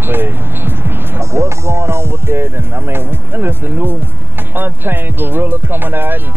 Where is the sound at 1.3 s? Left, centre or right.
Right.